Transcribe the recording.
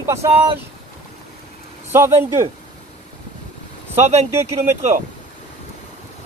Passage, 122. 122 km/h.